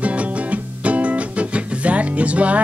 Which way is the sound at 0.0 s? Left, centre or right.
Right.